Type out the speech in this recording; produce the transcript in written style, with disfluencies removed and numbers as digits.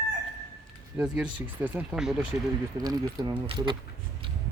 Biraz geri çık istersen, tam böyle şeyleri göster. Beni göstermem motoru.